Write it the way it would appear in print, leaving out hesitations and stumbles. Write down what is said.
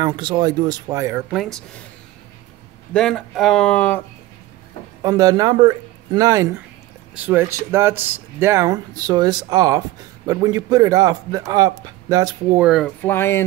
Because all I do is fly airplanes. Then on the number 9 switch, that's down, so it's off. But when you put it off, the up, that's for flying.